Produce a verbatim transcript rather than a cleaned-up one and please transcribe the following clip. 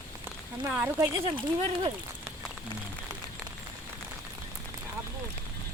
আমরা আরো খাইতেছেন দুইবার করে। আব্বু।